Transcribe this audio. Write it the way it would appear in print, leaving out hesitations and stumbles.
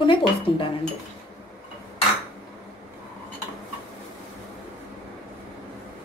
పోసుకుంటానండి.